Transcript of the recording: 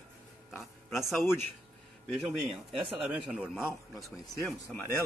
Tá? Para a saúde. Vejam bem, ó, essa laranja normal que nós conhecemos, amarela,